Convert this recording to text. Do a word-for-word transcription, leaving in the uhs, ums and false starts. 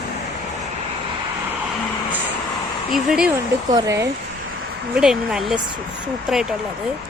ഇവിടെ ഉണ്ട് കുറേ. ഇവിടെ നല്ല സൂപ്പറായിട്ടുള്ളത്.